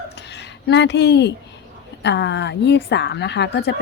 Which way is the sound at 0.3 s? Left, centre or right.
Left.